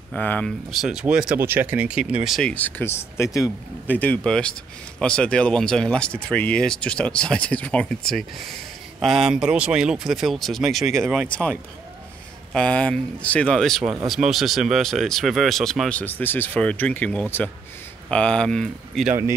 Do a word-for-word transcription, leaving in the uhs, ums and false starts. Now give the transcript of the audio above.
Um, so it's worth double checking and keeping the receipts, 'cause they do they do burst. Like I said, the other one's only lasted three years, just outside its warranty. Um, but also when you look for the filters, make sure you get the right type. Um, see, like this one, osmosis inversa, it's reverse osmosis. This is for drinking water. Um, you don't need